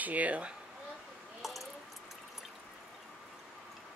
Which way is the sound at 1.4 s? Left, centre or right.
Centre.